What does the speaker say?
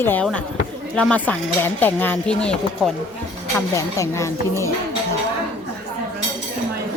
แล้วน่ะ เรามาสั่งแหวนแต่งงานที่นี่ทุกคนทำแหวนแต่งงานที่นี่ค่ะ